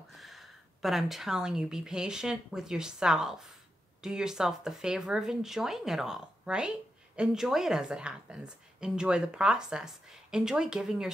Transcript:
But I'm telling you, be patient with yourself. Do yourself the favor of enjoying it all, right? Enjoy it as it happens. Enjoy the process. Enjoy giving yourself.